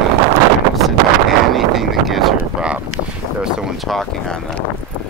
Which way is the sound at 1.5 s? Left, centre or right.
Centre.